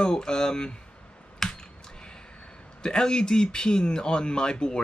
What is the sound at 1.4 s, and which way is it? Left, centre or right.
Finger snapping, centre.